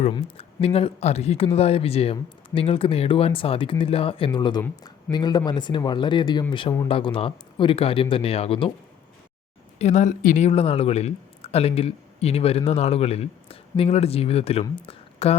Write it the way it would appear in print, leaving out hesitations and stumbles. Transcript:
നിങ്ങൾ അർഹിക്കുന്നതായ വിജയം നിങ്ങൾക്ക് നേടുവാൻ സാധിക്കുന്നില്ല എന്നുള്ളതും നിങ്ങളുടെ മനസ്സിന് വളരെയധികം വിഷമമുണ്ടാകുന്ന ഒരു കാര്യം തന്നെയാകുന്നു. എന്നാൽ ഇനിയുള്ള നാളുകളിൽ അല്ലെങ്കിൽ ഇനി വരുന്ന നാളുകളിൽ നിങ്ങളുടെ ജീവിതത്തിലും.